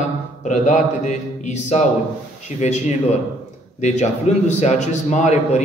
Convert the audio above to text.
Prădate de Isauri și vecinii lor. Deci, aflându-se acest mare părinte